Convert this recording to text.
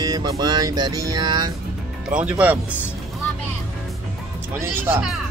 Mamãe, Belinha, pra onde vamos? Olá, Bela. Onde a gente tá?